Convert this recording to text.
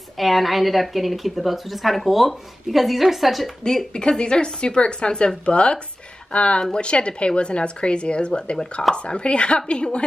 And I ended up getting to keep the books, which is kind of cool because these are super expensive books. What she had to pay wasn't as crazy as what they would cost. So I'm pretty happy with